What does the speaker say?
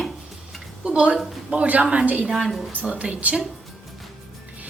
Bu borcam bence ideal bu salata için.